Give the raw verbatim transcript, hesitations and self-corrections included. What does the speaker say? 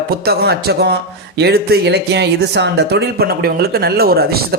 புத்தகம், அச்சகம், எழுத்து, இலக்கியம் இது சார்ந்த தொழில் பண்ணக்கூடியவங்களுக்கு நல்ல ஒரு அதிர்ஷ்டத்தை.